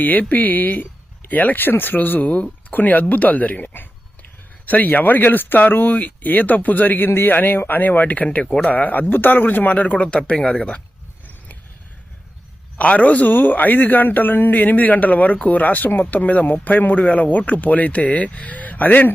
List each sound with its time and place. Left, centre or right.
0.0 s a man's voice: left
2.3 s speech: left
2.7 s a man's voice: left; by 10.8 s centre
12.7 s a man's voice: left